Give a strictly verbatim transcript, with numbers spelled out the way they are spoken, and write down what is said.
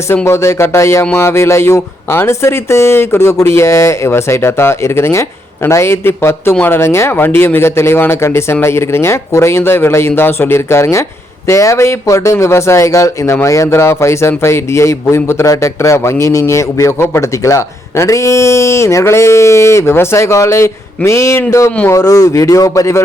பேசும்போது கட்டாயமாக விலையும் அனுசரித்து கொடுக்கக்கூடிய விவசாயிட்டாக தான் இருக்குதுங்க. ரெண்டாயிரத்தி பத்து மாடலுங்க. வண்டியும் மிக தெளிவான கண்டிஷனில் இருக்குதுங்க. குறைந்த விலையும் தான் சொல்லியிருக்காருங்க. தேவைப்படும் விவசாயிகள் இந்த Mahindra five seven five D I Bhoomiputra டிராக்டரை வாங்கி நீங்கள் உபயோகப்படுத்திக்கலாம். நன்றி நேர்களே. விவசாயிகளை மீண்டும் ஒரு வீடியோ பதிவில்.